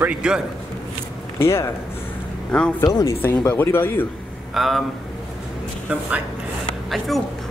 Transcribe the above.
Pretty good. Yeah. I don't feel anything, but what about you? I feel